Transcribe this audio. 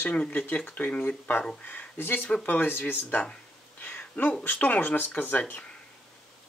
Для тех, кто имеет пару. Здесь выпала звезда. Ну, что можно сказать?